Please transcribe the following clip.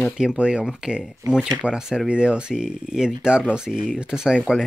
Tiempo, digamos que mucho para hacer videos y editarlos, y ustedes saben cuál es.